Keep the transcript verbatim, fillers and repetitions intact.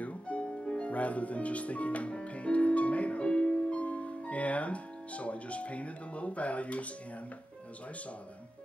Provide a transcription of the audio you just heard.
Rather than just thinking I'm gonna paint a tomato. And so I just painted the little values in as I saw them.